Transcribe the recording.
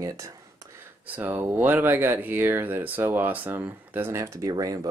It. So what have I got here that is so awesome? Doesn't have to be rainbow.